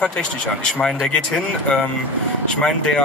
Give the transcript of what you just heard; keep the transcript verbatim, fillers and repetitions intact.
Verdächtig an. Ich meine, der geht hin, ähm, ich meine, der